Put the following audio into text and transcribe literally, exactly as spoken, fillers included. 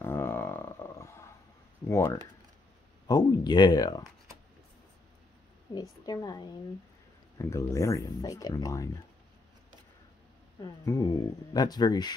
Uh, water. Oh, yeah. Mister Mime. A Galarian Mister Mime. Mm. Ooh, that's very